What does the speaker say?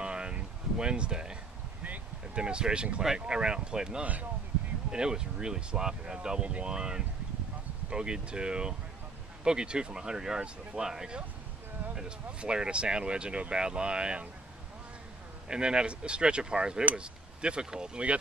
On Wednesday at demonstration clinic, I ran out and played 9, and it was really sloppy. I doubled 1, bogeyed 2, bogeyed 2 from 100 yards to the flag. I just flared a sandwich into a bad lie, and then had a stretch of pars, but it was difficult. And we got